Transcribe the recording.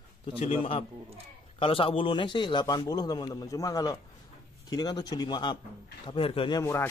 75 up. Kalau sak wulune sih 80 teman-teman. Cuma kalau gini kan 75 up. Tapi harganya murah.